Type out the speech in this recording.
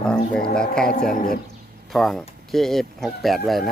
ลองเบิ่งราคาแสนเอ็ดทอง KF68 ไว้นะ